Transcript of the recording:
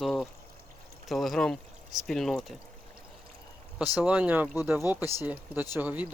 До телеграм-спільноти. Посилання буде в описі до цього відео.